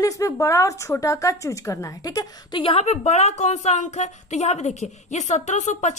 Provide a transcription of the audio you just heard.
इसमें बड़ा और छोटा का चूज करना है, ठीक है। तो यहाँ पे बड़ा कौन सा अंक है, तो यहाँ पे देखिए ये 1750।